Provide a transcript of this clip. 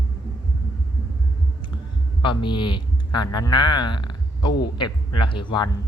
ก็มีนาน่าตู้เอ็บละเหวัน